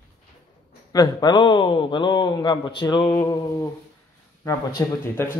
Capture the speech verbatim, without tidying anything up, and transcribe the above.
Lên, phải lô, phải lô, ngam bộ chi lô, ngam bộ chi bộ tí ta.